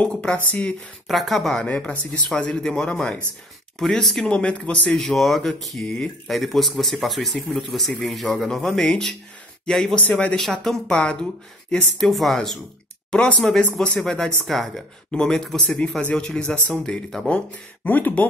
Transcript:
Para acabar, né? Para se desfazer ele demora mais. Por isso que no momento que você joga aqui, aí depois que você passou os 5 minutos, você vem e joga novamente, e aí você vai deixar tampado esse teu vaso. Próxima vez que você vai dar descarga, no momento que você vir fazer a utilização dele, tá bom? Muito bom.